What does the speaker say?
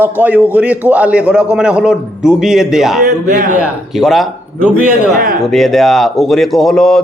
ইউগরিকু আল ইগরাকু মানে হলো ডুবিয়ে দেয়া। ডুবিয়ে দেয়া। কি করা? ডুবিয়ে দেওয়া। ডুবিয়ে দেয়া। উগরিকু হলো